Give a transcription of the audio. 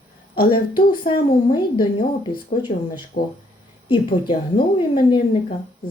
Але в ту саму мить до нього підскочив Мишко і потягнув іменинника.